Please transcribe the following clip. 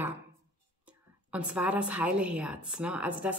Und zwar das heile Herz. Ne? Also das